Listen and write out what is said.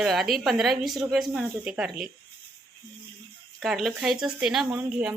आधी 15-20 रुपयेच म्हणत होते कारली. कारलं खायचं असते ना, म्हणून घेऊया.